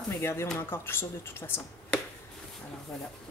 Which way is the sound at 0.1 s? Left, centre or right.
Left.